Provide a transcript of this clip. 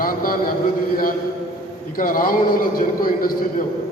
ప్రాంతాన్ని అభివృద్ధి చేయాలి. ఇక్కడ రామగుండంలో జెన్కో ఇండస్ట్రీ లేవు.